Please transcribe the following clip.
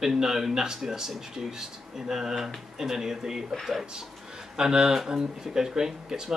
Been no nastiness introduced in any of the updates. And if it goes green, get some.